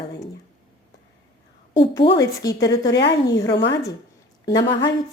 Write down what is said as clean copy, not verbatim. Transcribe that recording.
У Полицькій територіальній громаді намагаються.